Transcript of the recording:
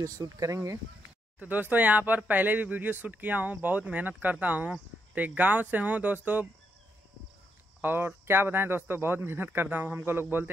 Shoot करेंगे। तो दोस्तों यहाँ पर पहले भी वीडियो शूट किया हूँ, बहुत मेहनत करता हूँ। तो एक गांव से हूँ दोस्तों, और क्या बताएं दोस्तों, बहुत मेहनत करता हूँ। हमको लोग बोलते।